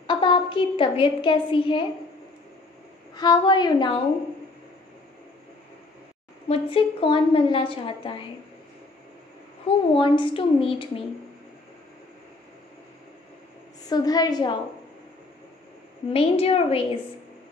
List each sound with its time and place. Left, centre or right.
0.0 s a woman's voice: centre
3.2 s a woman's voice: centre
6.5 s a woman's voice: left
9.7 s a woman's voice: centre
13.8 s a woman's voice: centre
16.1 s a woman's voice: left